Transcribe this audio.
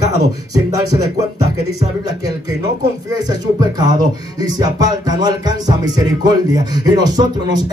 Sin darse de cuenta que dice la Biblia que el que no confiese su pecado y se aparta no alcanza misericordia. Y nosotros nos